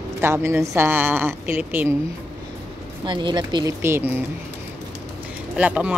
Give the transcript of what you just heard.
Punta kami dun sa Philippine. Manila, Philippine. Wala pa mga